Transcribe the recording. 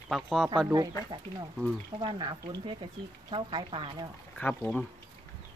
ปลาค่อปลาดุก สั่งได้เด้อจ้ะพี่น้อง เพราะว่าหน้าฝนเพชรกะสิเซาขายปลาแล้ว ครับผม